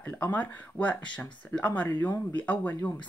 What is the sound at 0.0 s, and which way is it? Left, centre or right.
Speech, centre.